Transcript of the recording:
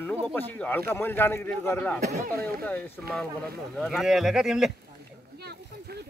म पछि हल्का मैले जानेको रेट गरेर हालौँ, तर एउटा यसो माल बनाउनु हुन्छ। क्या तिमीले।